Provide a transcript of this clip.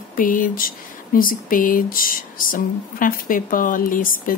Page, music page, some craft paper, lace bits.